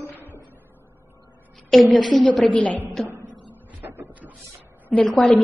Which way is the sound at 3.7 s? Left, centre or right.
Right.